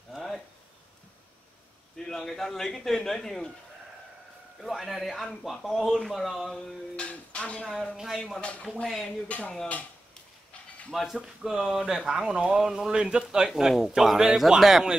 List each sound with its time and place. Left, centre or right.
0.1 s a sound: centre
2.0 s a man's voice: centre
4.6 s speech: centre
7.0 s speech: left
7.6 s a man's voice: centre
8.4 s speech: left
8.8 s speech: centre
10.9 s speech: centre